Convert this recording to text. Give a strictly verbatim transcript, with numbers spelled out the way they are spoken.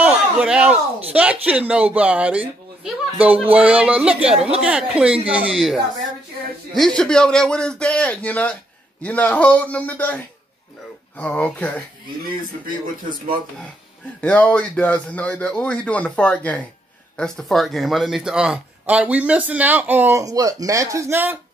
Without touching nobody. The wailer. Look at him. Look how clingy he is. He should be over there with his dad. You're not, you're not holding him today? No. Oh, okay. He needs to be with his mother. No, he doesn't. No, he doesn't. Oh, he doing the fart game. That's the fart game underneath the arm. All right, we missing out on what, matches now?